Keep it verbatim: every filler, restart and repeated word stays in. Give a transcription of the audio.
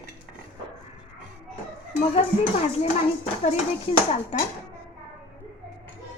मगजबी भाजले नाहीत तरी देखील चालतात.